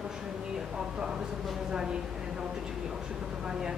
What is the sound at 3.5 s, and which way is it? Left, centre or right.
Speech, centre.